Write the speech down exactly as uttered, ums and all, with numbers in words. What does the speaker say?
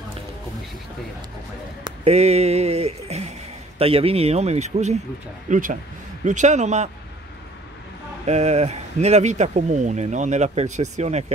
Come sistema, come... E Tagliavini di nome, mi scusi? Luciano. Luciano. Luciano, ma eh, nella vita comune, no? Nella percezione che